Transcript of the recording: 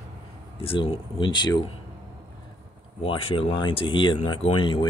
These little windshield washer lines are here, not going anywhere.